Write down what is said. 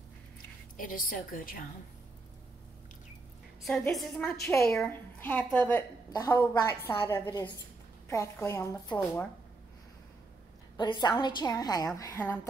It is so good, y'all. So this is my chair. Half of it, the whole right side of it is practically on the floor. But it's the only chair I have, and I'm